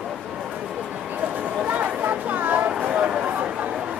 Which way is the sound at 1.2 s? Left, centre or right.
Right.